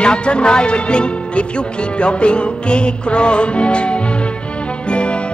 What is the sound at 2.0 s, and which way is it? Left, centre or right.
Speech, left.